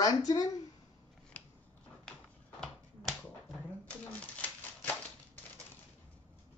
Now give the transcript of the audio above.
Rantanen. Rantanen.